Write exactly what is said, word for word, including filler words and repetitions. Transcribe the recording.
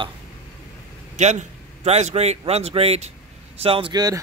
Again, drives great, runs great, sounds good.